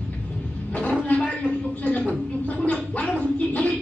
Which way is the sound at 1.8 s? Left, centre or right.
Left.